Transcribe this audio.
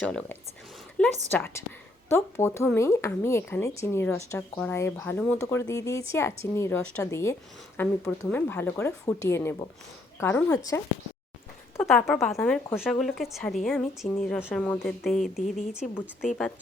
চলো guys, let's start. তো প্রথমেই আমি এখানে চিনির রসটা কড়াইয়ে ভালো মতো করে দিয়ে দিয়েছি, আর চিনির রসটা দিয়ে আমি প্রথমে ভালো করে ফুটিয়ে নেব। কারণ হচ্ছে তো তারপর বাদামের খোসাগুলোকে ছাড়িয়ে আমি চিনির রসের মধ্যে দিয়ে দিয়েছি, বুঝতেই পারছো।